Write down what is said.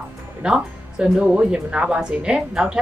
နော်ဆိုတော့ နို့ကိုရင်မနာပါစေနဲ့နောက်ထပ်။